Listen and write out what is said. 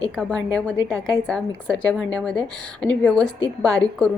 एका भांड्यामध्ये टाकायचा, मिक्सरच्या भांड्यामध्ये, आणि व्यवस्थित बारीक करून.